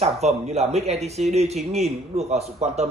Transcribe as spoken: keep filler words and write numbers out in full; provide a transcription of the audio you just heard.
Sản phẩm như là mic e tê xê đê chín nghìn cũng được sự quan tâm.